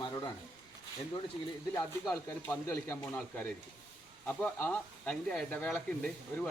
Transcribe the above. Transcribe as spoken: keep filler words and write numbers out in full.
മാരോടാണ്. എന്തുകൊണ്ട് വെച്ചെങ്കിൽ ഇതിലധികം ആൾക്കാർ പന്ത് കളിക്കാൻ പോകുന്ന ആൾക്കാരായിരിക്കും. അപ്പോൾ ആ അതിന്റെ ഇടവേളക്കുണ്ട് ഒരു.